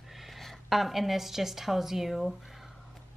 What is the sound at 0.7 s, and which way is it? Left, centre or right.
A woman's voice, centre.